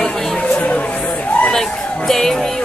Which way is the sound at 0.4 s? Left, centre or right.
Left.